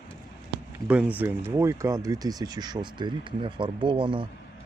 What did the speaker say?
Бензин двойка, 2006 рік, не фарбована.